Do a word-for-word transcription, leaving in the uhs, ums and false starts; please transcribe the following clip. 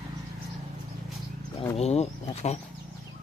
อย่างนี้นะคะ